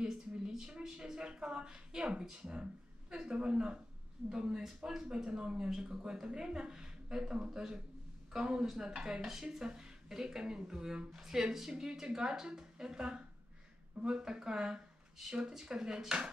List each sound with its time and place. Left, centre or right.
0.5 s a sound: centre
0.7 s a woman's voice: centre
5.1 s a woman's voice: right